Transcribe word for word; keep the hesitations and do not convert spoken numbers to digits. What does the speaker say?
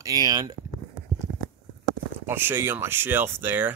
And I'll show you on my shelf there.